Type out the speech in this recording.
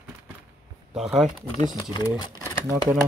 打开，伊这是一个那个呢？